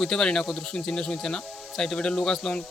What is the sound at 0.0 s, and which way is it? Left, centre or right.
Speech, left.